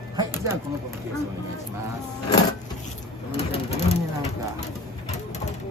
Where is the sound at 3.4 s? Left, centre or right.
Centre.